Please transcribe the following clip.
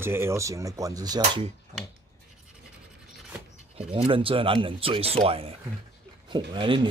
这 L 型的管子下去。我认真的男人最帅呢。来，你。